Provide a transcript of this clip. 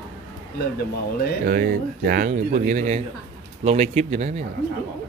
เริ่มจะเมาแล้ว เอ้ยยังพูดอย่างนี้ได้ไง ลงในคลิปอยู่นะเนี่ย